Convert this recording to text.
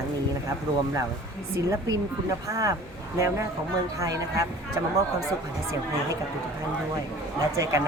งนี้นะครับ รวมเหล่าศิลปินคุณภาพ แนวหน้าของเมืองไทยนะครับ จะมามอบความสุขผ่านทางเสียงเพลงให้กับทุกๆท่านด้วย และเจอกัน